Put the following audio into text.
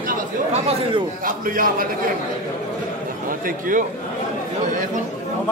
Cup আছে তো। Cup লইয়া আবার দেখেন। Thank you.